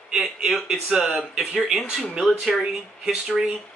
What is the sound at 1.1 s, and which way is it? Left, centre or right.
Speech, centre.